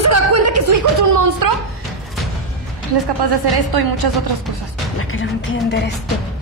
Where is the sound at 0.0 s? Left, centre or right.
Right.